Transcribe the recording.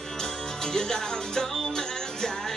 Yes, I don't mind.